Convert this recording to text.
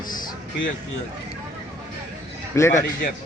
Plate.